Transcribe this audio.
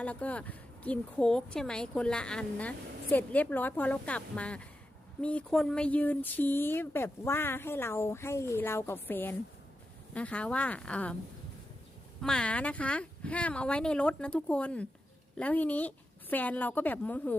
แล้วก็กินโค้กใช่ไหมคนละอันนะ เสร็จเรียบร้อยพอเรากลับมา มีคนมายืนชี้แบบว่าให้เรากับแฟน นะคะว่า หมานะคะ ห้ามเอาไว้ในรถนะทุกคน แล้วทีนี้แฟนเราก็แบบโมโห